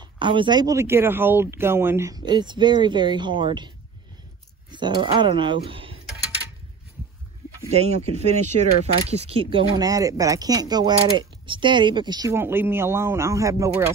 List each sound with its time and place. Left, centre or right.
0.0 s speech: centre
7.7 s speech: right